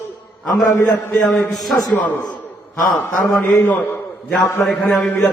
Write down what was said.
আমরা মিলাদ কিয়ামে বিশ্বাসী মানুষ। হ্যাঁ, তার মানে এই নয় যে আপনার এখানে আমি মিলাদ।